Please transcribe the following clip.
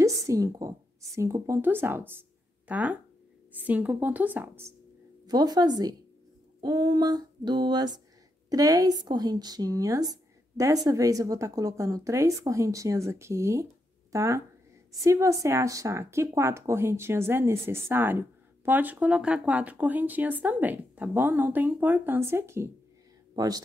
De 5, ó, 5 pontos altos, tá? 5 pontos altos. Vou fazer uma, duas, três correntinhas. Dessa vez, eu vou tá colocando 3 correntinhas aqui, tá? Se você achar que 4 correntinhas é necessário, pode colocar 4 correntinhas também, tá bom? Não tem importância aqui. Pode